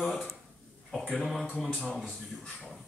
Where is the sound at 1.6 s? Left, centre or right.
Centre.